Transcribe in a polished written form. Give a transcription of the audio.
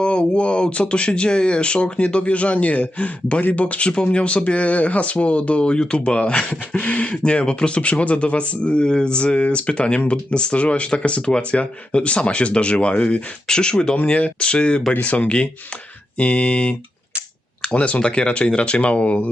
Wow, co to się dzieje? Szok, niedowierzanie. Baribox przypomniał sobie hasło do YouTube'a. Nie, po prostu przychodzę do was z pytaniem, bo zdarzyła się taka sytuacja, sama się zdarzyła. Przyszły do mnie trzy barisongi i one są takie raczej mało